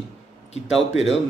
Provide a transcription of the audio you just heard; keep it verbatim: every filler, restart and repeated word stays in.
que tá operando.